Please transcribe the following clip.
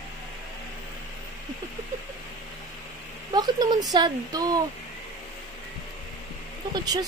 Bakit naman sad to? Bakit siya